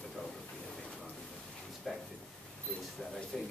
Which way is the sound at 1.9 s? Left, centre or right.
Centre.